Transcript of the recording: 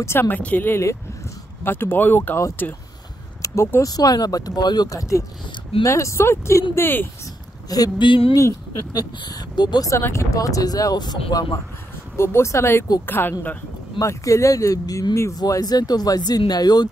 Botia makelele, bato baoyoka yo te, bokoswana, bato baoyoka te. Mais soki nde ebimi, bobosanaki porte eza ya kofungwama, bobosanaki kokanga, makelele ebimi, voisin to voisine na yo.